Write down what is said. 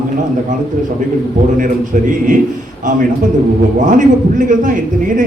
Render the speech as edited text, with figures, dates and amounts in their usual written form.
நாங்கள்லாம் அந்த காலத்தில் சபைகளுக்கு போகிற நேரம் சரி, ஆமீன். அப்போ இந்த வாலிப பிள்ளைகள் தான் எந்த நேரம்.